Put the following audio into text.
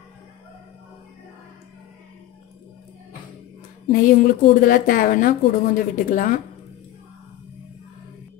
நெய் உங்களுக்கு கூடுதலாக தேவைன்னா கூட கொஞ்சம் விட்டுக்கலாம்.